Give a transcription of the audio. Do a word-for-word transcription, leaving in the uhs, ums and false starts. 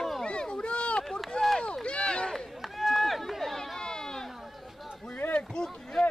¡Qué cobrá, por Dios! Muy bien, Cookie, bien.